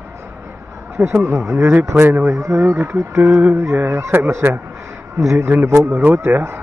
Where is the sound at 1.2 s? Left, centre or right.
Right.